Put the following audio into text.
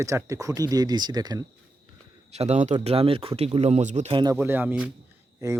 চারটে খুঁটি দিয়ে দিয়েছি। দেখেন, সাধারণত ড্রামের খুঁটিগুলো মজবুত হয় না বলে আমি এই